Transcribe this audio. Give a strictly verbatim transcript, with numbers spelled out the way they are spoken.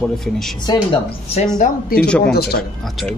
পরে finishing. Same দাম, same দাম তিনশো পঞ্চাশ টাকা। আচ্ছা।